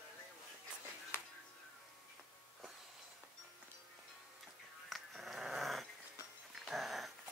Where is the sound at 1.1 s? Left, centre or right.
Left.